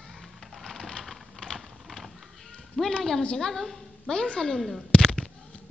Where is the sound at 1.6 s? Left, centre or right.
Centre.